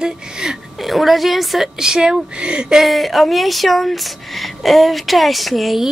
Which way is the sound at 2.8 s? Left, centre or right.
Centre.